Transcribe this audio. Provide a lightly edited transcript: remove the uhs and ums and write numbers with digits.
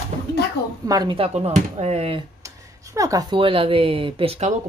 Taco. Marmitaco, no. Es una cazuela de pescado.